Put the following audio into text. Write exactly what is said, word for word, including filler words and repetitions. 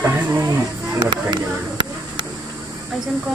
काहे मुंह लटकैले बाड़ू? ऐसन।